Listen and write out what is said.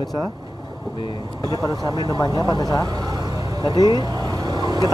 Pemirsa. Ini pemirsa minumannya pemirsa. Jadi kita